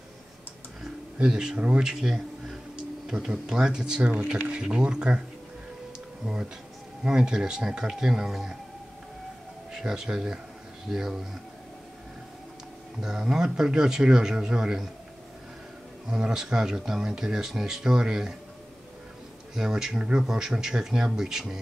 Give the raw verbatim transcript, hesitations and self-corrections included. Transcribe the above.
Видишь, ручки. Тут вот платьице, вот так фигурка. Вот. Ну, интересная картина у меня. Сейчас я сделаю. Да, ну вот придет Сережа Зорин. Он расскажет нам интересные истории. Я его очень люблю, потому что он человек необычный.